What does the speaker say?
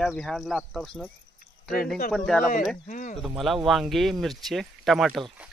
या विहानला आत्तापासूनच ट्रेनिंग पण द्यायला लागले. तर तुम्हाला वांगे, मिरची, टमाटर.